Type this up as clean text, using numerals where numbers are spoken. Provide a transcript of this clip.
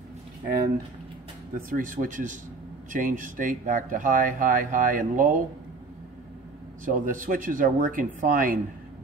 And the three switches change state back to high, high, high, and low. So the switches are working fine.